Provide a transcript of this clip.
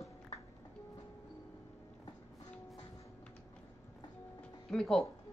Give me coal.